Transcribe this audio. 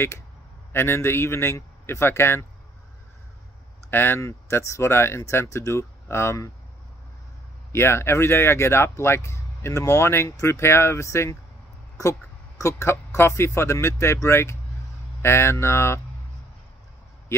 And in the evening if I can. And that's what I intend to do. Yeah, every day I get up like in the morning, prepare everything, cook coffee for the midday break, and.